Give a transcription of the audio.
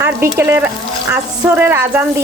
আর বিকেলের আসরের আজান।